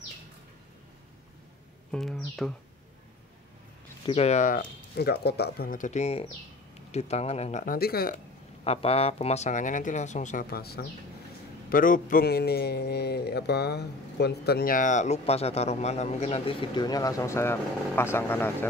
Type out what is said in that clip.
Nah tuh, jadi kayak nggak kotak banget, jadi di tangan enak. Nanti kayak apa pemasangannya nanti langsung saya pasang. Berhubung ini apa konstennya lupa saya taruh mana, mungkin nanti videonya langsung saya pasangkan aja.